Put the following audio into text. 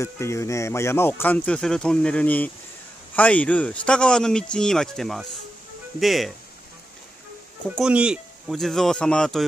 っていうね、山を貫通するトンネルに入る下側の道に今来てます。で、ここにお地蔵様とい